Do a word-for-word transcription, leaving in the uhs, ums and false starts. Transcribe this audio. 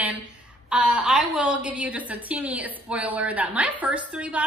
And uh, I will give you just a teeny spoiler that my first three boxes